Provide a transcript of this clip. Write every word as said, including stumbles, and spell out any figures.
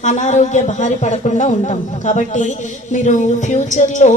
అనారోగ్య బారి పడకుండా ఉంటాం. కాబట్టి మీరు ఫ్యూచర్లో.